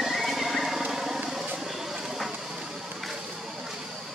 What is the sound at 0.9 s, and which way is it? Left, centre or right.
Vehicle, centre.